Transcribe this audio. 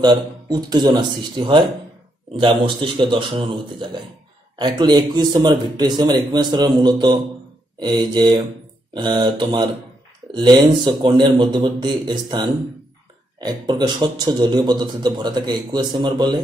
প্রকার উত্তেজনা সৃষ্টি হয়, যা মস্তিষ্কের দর্শন অনুভূতি জাগায়। একটা হলো aqueous humour, vitreous humour. Aqueous humour মূলত এই যে তোমার লেন্স ও কর্নিয়ার মধ্যবর্তী স্থান এক প্রকার স্বচ্ছ জলীয় পদার্থতে ভরা থাকে, একুয়াস হিউমার বলে।